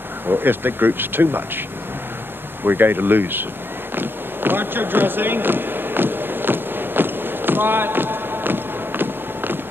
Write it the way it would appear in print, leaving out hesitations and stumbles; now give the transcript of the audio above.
Or ethnic groups too much, we're going to lose. Watch your dressing. Right.